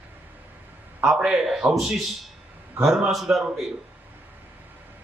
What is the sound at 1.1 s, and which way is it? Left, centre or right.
Speech, centre.